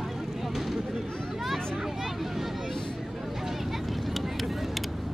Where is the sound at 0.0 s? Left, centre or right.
Centre.